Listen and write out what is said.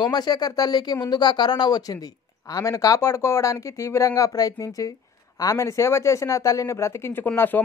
సోమశేఖర్ తల్లికి ముందుగా కరోనా వచ్చింది. ఆమెను కాపాడుకోవడానికి తీవ్రంగా ప్రయత్నించి ఆమెను సేవ చేసిన తల్లిని బ్రతికించుకున్న.